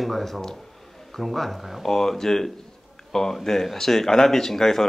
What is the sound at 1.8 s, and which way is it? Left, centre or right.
Speech, centre.